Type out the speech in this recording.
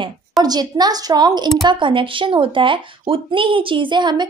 और जितना स्ट्रॉन्ग इनका कनेक्शन होता है उतनी ही चीज़ें हमें।